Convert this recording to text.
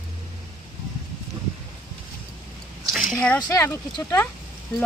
ঢেঁড়সে আমি কিছুটা।